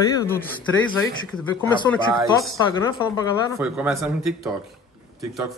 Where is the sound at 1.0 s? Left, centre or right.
Centre.